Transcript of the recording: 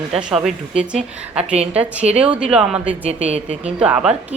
ট্রেনটা সবে ঢুকেছে আর ট্রেনটা ছেড়েও দিল আমাদের যেতে যেতে, কিন্তু আবার কি।